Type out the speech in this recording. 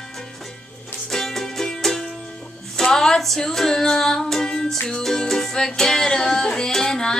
Far too long to forget of an.